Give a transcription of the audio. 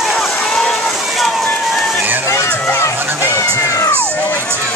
And away to 100 2, 22.